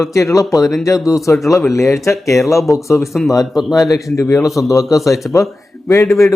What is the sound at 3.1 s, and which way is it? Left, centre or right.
Speech, centre.